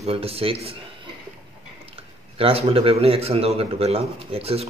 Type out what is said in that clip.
Equal to 6. Cross multiply பண்ணி X அந்த பக்கம் போயிடலாம். எக்ஸ்.